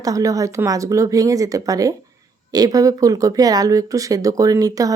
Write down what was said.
তাহলে হয়তো মাছগুলো ভেঙে যেতে পারে। এইভাবে ফুলকপি আর আলু একটু সেদ্ধ করে নিতে হবে।